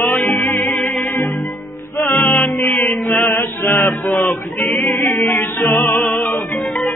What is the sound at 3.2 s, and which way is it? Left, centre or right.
Chant, left.